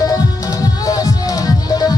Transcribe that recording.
মন নিয়া সে খেলা।